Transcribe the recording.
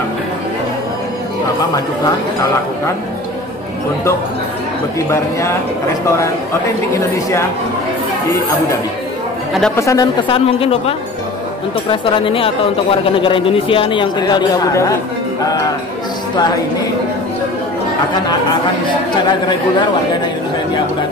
Majukan, kita lakukan untuk berkibarnya restoran otentik Indonesia di Abu Dhabi. Ada pesan dan kesan mungkin Bapak untuk restoran ini atau untuk warga negara Indonesia nih yang tinggal di Abu Dhabi? Setelah ini akan secara reguler warga negara Indonesia di Abu Dhabi.